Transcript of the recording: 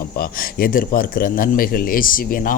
அப்பா. எதிர்பார்க்கிற நன்மைகள் இயேசுவின்.